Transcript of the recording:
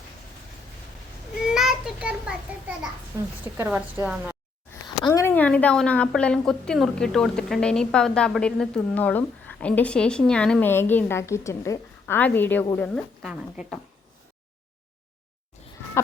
Sticker പറിച്ചിട്ട് തന്നെ. അങ്ങനെ ഞാനിത് അവൻ ആപ്പിളെല്ലാം കൊത്തി നുറുക്കിയിട്ട് കൊടുത്തിട്ടുണ്ട്. ഇനിയിപ്പോൾ അത് അവിടെ ഇരുന്ന് തിന്നോളും. അതിന്റെ ശേഷം ഞാൻ മാഗി ഉണ്ടാക്കിയിട്ടുണ്ട്. ആ വീഡിയോ കൂടി ഒന്ന് കാണാം കേട്ടോ.